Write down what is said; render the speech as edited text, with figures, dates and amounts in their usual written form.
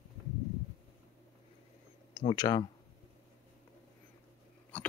Mucha.